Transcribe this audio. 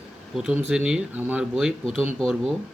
প্রথম শ্রেণীর আমার বই প্রথম পর্ব।